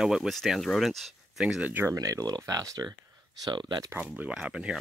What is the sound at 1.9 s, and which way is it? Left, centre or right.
Speech, right.